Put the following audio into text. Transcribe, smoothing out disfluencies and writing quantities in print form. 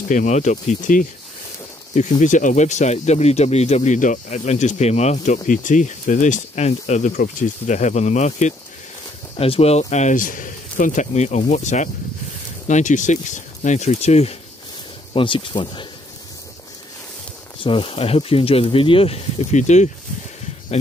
Atlantispmr.pt. You can visit our website www.atlantispmr.pt for this and other properties that I have on the market, as well as contact me on WhatsApp 926 932 161. So I hope you enjoy the video. If you do, and